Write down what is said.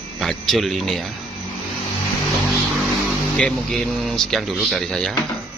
Bajul ini ya. Oke, mungkin sekian dulu dari saya.